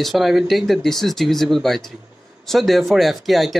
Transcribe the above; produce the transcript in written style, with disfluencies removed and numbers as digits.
This one I will take that this is divisible by 3. So therefore fk I can